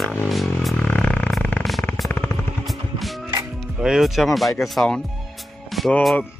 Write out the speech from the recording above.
তো এই হচ্ছে আমার বাইকের সাউন্ড। তো।